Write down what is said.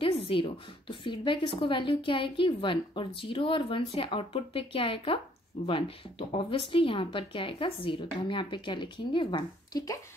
is 0। तो feedback इसको value क्या आएगी? 1, और 0 और 1 से आउटपुट पे क्या आएगा? 1। तो ऑब्वियसली यहाँ पर क्या आएगा? 0। तो हम यहाँ पे क्या लिखेंगे? 1, ठीक है।